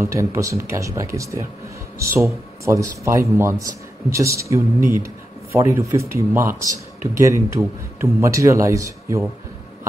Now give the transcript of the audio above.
10% cashback is there. So for this 5 months, just you need 40 to 50 marks to get into, to materialize your